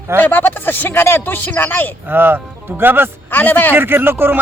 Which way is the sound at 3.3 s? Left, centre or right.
Left.